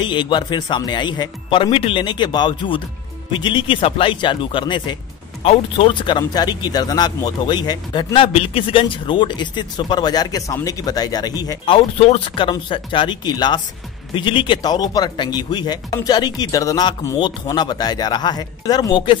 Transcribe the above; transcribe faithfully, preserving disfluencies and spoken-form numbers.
एक बार फिर सामने आई है। परमिट लेने के बावजूद बिजली की सप्लाई चालू करने से आउटसोर्स कर्मचारी की दर्दनाक मौत हो गई है। घटना बिल्किसगंज रोड स्थित सुपर बाजार के सामने की बताई जा रही है। आउटसोर्स कर्मचारी की लाश बिजली के तारों पर टंगी हुई है। कर्मचारी की दर्दनाक मौत होना बताया जा रहा है। इधर मौके।